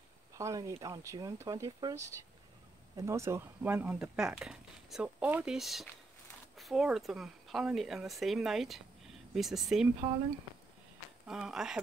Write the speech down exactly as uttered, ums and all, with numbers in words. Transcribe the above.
Pollinate on June twenty-first, and also one on the back. So all these four of them pollinate on the same night with the same pollen. Uh, I have.